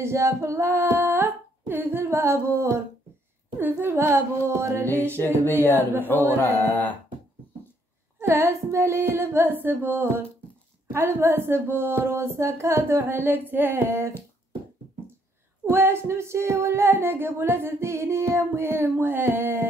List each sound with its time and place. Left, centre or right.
0.0 s female singing: right
3.5 s singing: right
5.1 s music: left
8.2 s singing: right
15.7 s singing: right